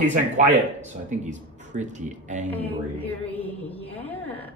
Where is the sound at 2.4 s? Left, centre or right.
Centre.